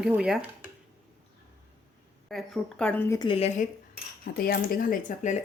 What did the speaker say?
घेऊया. ड्रायफ्रूट काढून घेतलेले आहेत. आता यामध्ये घालायचं आपल्याला.